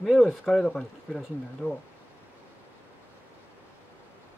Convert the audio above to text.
目の疲れとかに効くらしいんだけど。